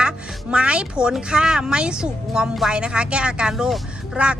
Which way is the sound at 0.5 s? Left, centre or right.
Centre.